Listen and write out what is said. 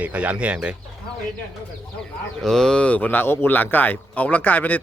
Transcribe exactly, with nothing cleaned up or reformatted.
ขยันแห้งเด้ เออเพิ่นว่าอบอุ่นร่างกายออกกำลังกายไปใน